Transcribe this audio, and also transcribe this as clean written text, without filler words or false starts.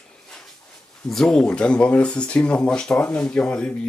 So, dann wollen wir das System nochmal starten, damit ihr auch mal seht, wie